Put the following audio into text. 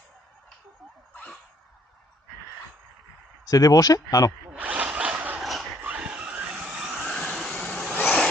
C'est débroché? Ah non.